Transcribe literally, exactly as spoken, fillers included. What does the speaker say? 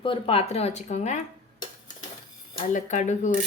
இப்போ ஒரு பாத்திரம் வச்சுக்கோங்க. அதில் கடுகு.